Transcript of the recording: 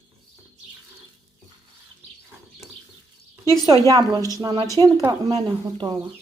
І все, яблучна начинка у мене готова.